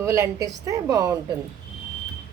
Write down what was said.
పువ్వులు అంటిస్తే బాగుంటుంది.